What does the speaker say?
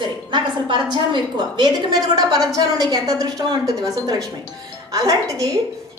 నాకు అసలు పరధ్యానం ఎక్కువ. వేదిక మీద కూడా పరధ్యానం నీకు ఎంత అదృష్టం అంటుంది వసంతలక్ష్మి. అలాంటిది.